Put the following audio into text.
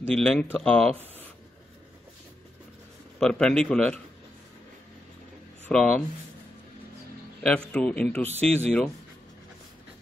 The length of perpendicular from F2 into C0.